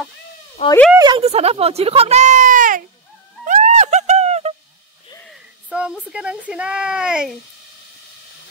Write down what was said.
Oh, ye yang tu sana po chir khok dai. So musuke nang sinai.